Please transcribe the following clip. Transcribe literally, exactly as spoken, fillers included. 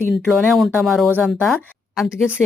ఇంట్లోనే ఉంటాం ఆ రోజంతా. అందుకే.